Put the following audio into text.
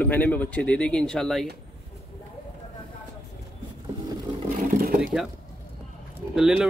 महीने में बच्चे दे देगी इंशाल्लाह। ये देखिए आप, तो ले लो।